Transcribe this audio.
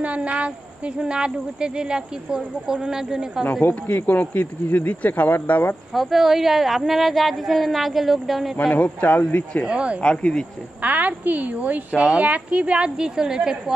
না কিছু না ঢুকতে দিলে আর কি করবো করোনার জন্য? না, হোপ কি কোনো কি কিছু দিচ্ছে খাবার দাবার? হবে ওই আপনারা যা দিচ্ছিলেন না আগে লকডাউনে। মানে হোপ চাল দিচ্ছে, আর কি দিচ্ছে? আর কি ওই সেই একই ব্যাগ দিয়ে চলেছে।